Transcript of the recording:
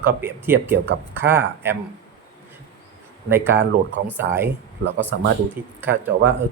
ก็เปรียบเทียบเกี่ยวกับค่าแอมป์ ในการโหลดของสาย เราก็สามารถดูที่ค่าจอว่า